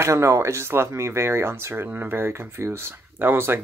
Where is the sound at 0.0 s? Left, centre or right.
Right.